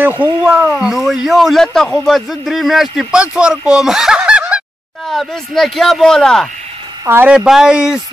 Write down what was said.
خو نو یو لته خو به زه 3 میاشتې پس ورکوم۔ اب اس نے کیا بولا؟ ارے بھائی، اس۔